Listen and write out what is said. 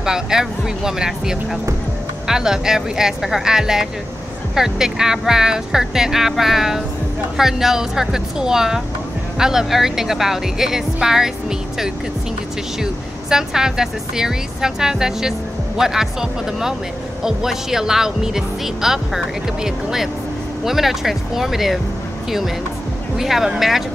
About every woman I see of color. I love every aspect. Her eyelashes, her thick eyebrows, her thin eyebrows, her nose, her couture. I love everything about it. It inspires me to continue to shoot. Sometimes that's a series. Sometimes that's just what I saw for the moment or what she allowed me to see of her. It could be a glimpse. Women are transformative humans. We have a magical